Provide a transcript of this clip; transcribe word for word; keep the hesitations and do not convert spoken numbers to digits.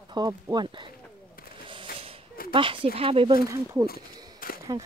พออ้วน ไปสิพาไปเบิ่งทางพุ่น ทาง